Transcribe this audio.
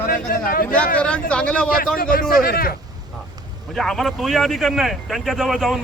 विनाकारण चांगलं वातावरण गढूळ होण्याचं. म्हणजे आम्हाला तोही अधिकार नाही त्यांच्या जवळ जाऊन.